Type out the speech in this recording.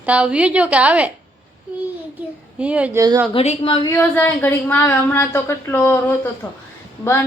તાવ વિયો જો કે આવે? વિયો જો, ઘડીકમાં વિયો જાય, ઘડીકમાં આવે. હમણાં તો કેટલો રોતો હતો. બન.